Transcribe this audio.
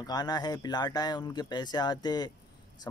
मकाना है, प्लाटा है, उनके पैसे आते।